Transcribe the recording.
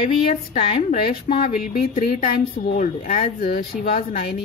5 years time, Reshma will be 3 times old as she was 9.